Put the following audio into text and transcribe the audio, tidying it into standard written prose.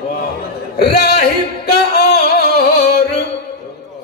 राहिब का और।